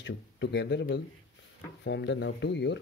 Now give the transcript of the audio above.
Together will form the nerve to your.